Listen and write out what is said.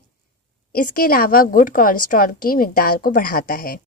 इसके अलावा good cholesterol की मिकदार को बढ़ाता है।